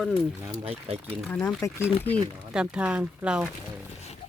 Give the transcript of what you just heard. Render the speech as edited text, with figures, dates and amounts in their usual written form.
น้ำไว้ไปกิน เอาน้ำไปกินที่ตามทางเรา เออ